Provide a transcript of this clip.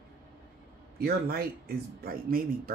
Your light is like maybe